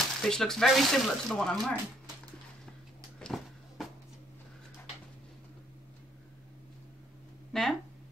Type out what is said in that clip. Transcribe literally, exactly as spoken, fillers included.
Which looks very similar to the one I'm wearing. No?